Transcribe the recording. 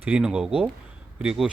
드리는 거고, 그리고.